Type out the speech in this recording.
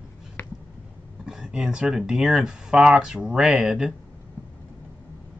Insert a De'Aaron Fox red.